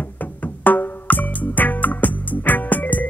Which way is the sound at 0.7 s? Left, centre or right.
Left.